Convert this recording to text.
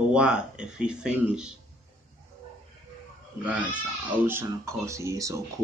Why? If he famous. Guys, I was trying to call, see he's so cool.